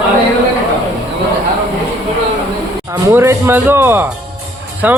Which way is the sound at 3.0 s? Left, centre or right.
Centre.